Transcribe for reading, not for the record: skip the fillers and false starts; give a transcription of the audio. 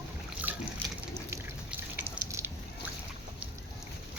(no speech)